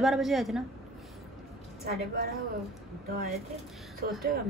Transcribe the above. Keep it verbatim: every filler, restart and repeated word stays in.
बारह बजे आए थे ना? साढ़े बारह तो आए थे, सोते हुए।